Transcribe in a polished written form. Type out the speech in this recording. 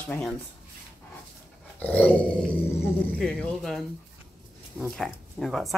My hands. Okay, hold on. Okay, I'm gonna go outside.